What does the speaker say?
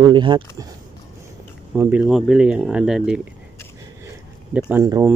Lihat mobil-mobil yang ada di depan rumah.